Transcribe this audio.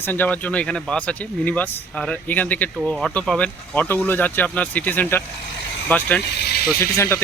যাওয়ার জন্য এখানে বাস আছে, মিনি বাস। আর এখান থেকে অটো পাবেন। অটোগুলো যাচ্ছে আপনার city centre bus stand. তো সিটি সেন্টার।